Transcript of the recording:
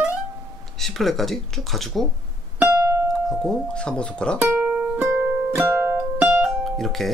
C 플랫까지 쭉 가지고 하고 3번 손가락 이렇게.